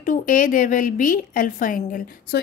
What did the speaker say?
To A there will be alpha angle. So